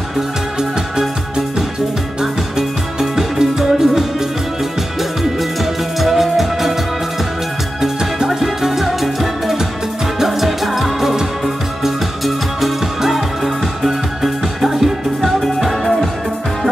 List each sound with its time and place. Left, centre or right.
0.6 s music: centre
2.5 s music: centre
5.4 s music: centre
7.8 s music: centre